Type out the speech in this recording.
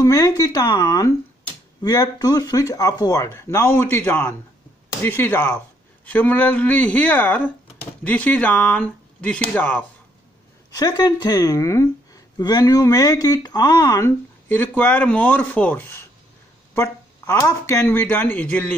Make it on, we have to switch upward. Now it is on. This is off. Similarly here, this is on, this is off. Second thing, when you make it on, it requires more force. But off can be done easily.